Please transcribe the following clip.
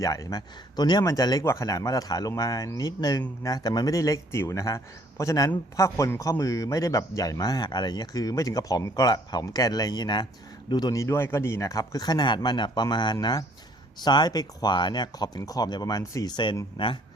ญ่ใช่ไหมตัวนี้มันจะเล็กกว่าขนาดมาตรฐานลงมานิดนึงนะแต่มันไม่ได้เล็กจิ๋วนะฮะเพราะฉะนั้นถ้าคนข้อมือไม่ได้แบบใหญ่มากอะไรเงี้ยคือไม่ถึงกับผอมกระผอมแกนอะไรอย่างเงี้ยนะดูตัวนี้ด้วยก็ดีนะครับคือขนาดมันอะประมาณนะ ซ้ายไปขวาเนี่ยขอบถึงขอบเนี่ยประมาณ4เซนนะ